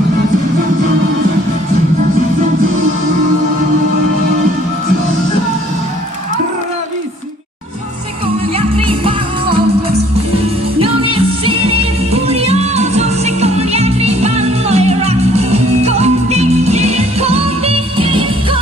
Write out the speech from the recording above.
Bravissimi! Se con gli altri ballo twist, non essere furioso se con gli altri ballo il rock. Con te, con te, con.